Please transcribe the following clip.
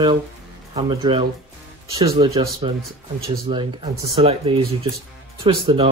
Drill, hammer drill, chisel adjustment and chiselling. And to select these, you just twist the knob.